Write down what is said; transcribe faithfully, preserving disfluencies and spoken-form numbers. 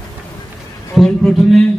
পোনপ্ৰথমে।